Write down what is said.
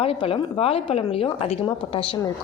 வாழைப்பழம்லேயும் அதிகமாக பொட்டாசியம் இருக்கும்.